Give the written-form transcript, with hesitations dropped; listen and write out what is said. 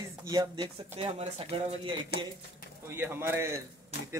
ये आप देख सकते हैं हमारे सगड़ा वाली ITI। तो ये हमारे नितिन।